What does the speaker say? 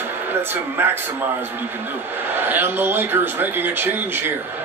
Lets him maximize what he can do. And the Lakers making a change here.